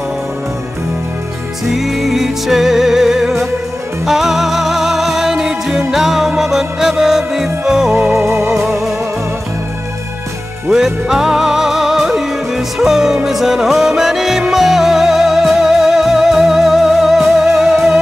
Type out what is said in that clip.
An empty chair. I need you now more than ever before. Without you, this home isn't home anymore.